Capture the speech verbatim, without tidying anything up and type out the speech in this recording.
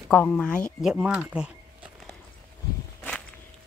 กองไม้เยอะมากเลย